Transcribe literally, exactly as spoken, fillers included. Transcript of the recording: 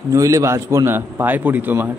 নইলে বাঁচবো না, পায়ে পড়ি তোমার।